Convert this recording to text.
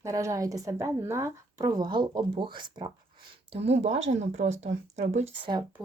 Наражаєте себе на провал обох справ. Тому бажано просто робити все.